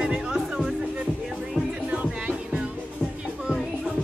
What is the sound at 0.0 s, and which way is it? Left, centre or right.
Music, centre.